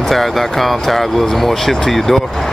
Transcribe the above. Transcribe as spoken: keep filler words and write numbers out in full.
Tires dot com, tires, wheels, and more shipped to your door.